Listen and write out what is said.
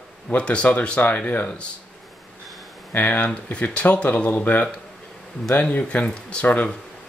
what this other side is. And if you tilt it a little bit, then you can sort of